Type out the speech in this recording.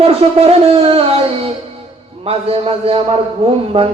স্পর্শ করে নাই। মাঝে মাঝে আমার ঘুম ভাঙ।